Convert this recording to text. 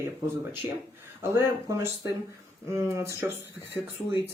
Позивачем, але поміж тим, що фіксується.